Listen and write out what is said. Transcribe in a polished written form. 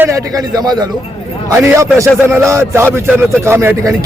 या ठिकाणी जमा झालो आणि या प्रशासनाला जाब विचारण्याचं काम या ठिकाणी.